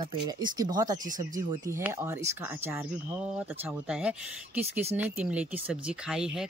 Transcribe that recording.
पेड़ है, इसकी बहुत अच्छी सब्जी होती है और इसका अचार भी बहुत अच्छा होता है। किस किस ने तिमले की सब्जी खाई है?